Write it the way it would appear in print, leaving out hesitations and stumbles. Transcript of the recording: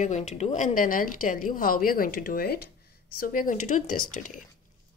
Are going to do, and then I'll tell you how we are going to do it. So we are going to do this today.